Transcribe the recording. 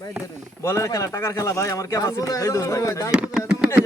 বলের খেলা, টাকার খেলা ভাই, আমার ক্যাপাসিটি। এই দেখুন ভাই।